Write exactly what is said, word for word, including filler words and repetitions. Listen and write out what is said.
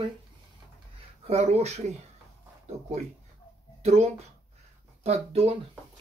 Хороший такой тромб, поддон.